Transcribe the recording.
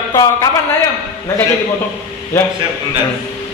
Kok kapan ayo? Nanti aja dipoto. Ya. Siap, Komandan.